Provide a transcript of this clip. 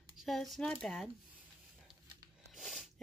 So it's not bad.